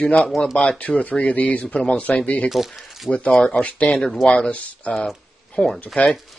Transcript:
Do not want to buy 2 or 3 of these and put them on the same vehicle with our standard wireless horns, okay?